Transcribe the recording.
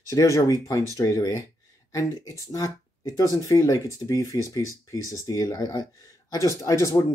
So there's your weak point straight away. And it's not, it doesn't feel like it's the beefiest piece of steel. I just wouldn't.